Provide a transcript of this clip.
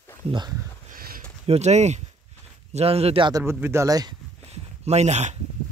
ल यो चाहिँ जनज्योति आधारभूत विद्यालय मैनाहा।